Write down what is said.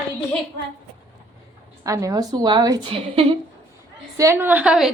આને હસવું આવે છે. શેનું આવે?